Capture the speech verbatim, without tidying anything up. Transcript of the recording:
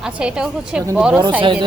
আচ্ছা, এটাও হচ্ছে বড় সাইজের।